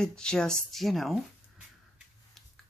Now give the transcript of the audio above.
Just, you know,